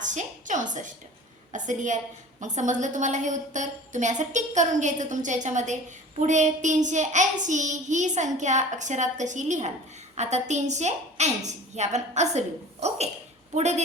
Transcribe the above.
864 असं लिहाल. मग समजलं तुम्हाला हे उत्तर? तुम्ही असं टिक करून घ्यायचं तुमच्या याच्यामध्ये. पुढे 380 ही संख्या अक्षरात कशी लिहाल? आता 380 हे आपण असं लिहू. ओके, पुढे.